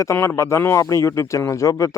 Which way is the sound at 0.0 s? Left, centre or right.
Left.